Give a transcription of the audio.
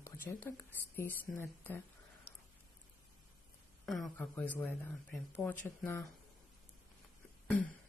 Početak stisnete. Evo kako izgleda, na primjer, početna.